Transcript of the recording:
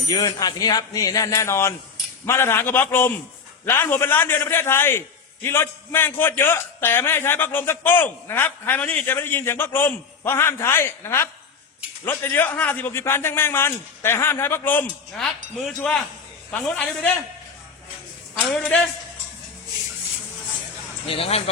ยืนอัดอย่างนี้ครับนี่แน่นแน่นอน มาตรฐานก็บล็อกลม ร้านผมเป็นร้านเดียวในประเทศไทย ที่รถแม่งโคตรเยอะ แต่ไม่ให้ใช้บล็อกลมสักโป้งนะครับใครมานี่จะไม่ได้ยินเสียงบล็อกลมเพราะห้ามใช้นะครับ รถจะเยอะ50-60คันช่างแม่งมัน แต่ห้ามใช้บล็อกลมนะครับ มือชัวร์ฝั่งนู้นอ่านดูดิ อ่านดูดิ นี่ทั้งให้